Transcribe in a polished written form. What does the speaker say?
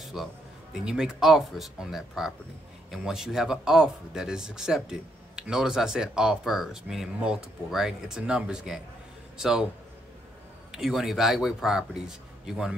Flow. Then you make offers on that property. And once you have an offer that is accepted, notice I said offers, meaning multiple, right? It's a numbers game. So you're going to evaluate properties. You're going to